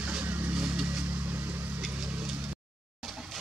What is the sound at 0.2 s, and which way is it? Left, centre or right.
Vehicle, right.